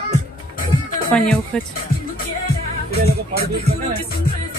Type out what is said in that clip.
Понюхать.